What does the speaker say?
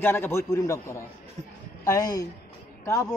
गाना के भोजपुरी में डब करा। ऐ का।